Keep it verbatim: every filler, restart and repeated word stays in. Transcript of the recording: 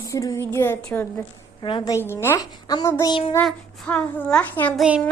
Sürü video atıyordu orada yine. Ama dayımdan fazla, yani dayımdan.